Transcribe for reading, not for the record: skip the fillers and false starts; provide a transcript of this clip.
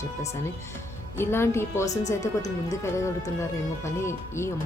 చెప్పేసి అని. ఇలాంటి పర్సన్స్ అయితే కొంచెం ముందుకు వెళ్ళగలుగుతున్నారేమో కానీ ఈ.